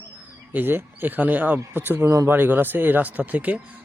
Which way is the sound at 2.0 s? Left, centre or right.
Right.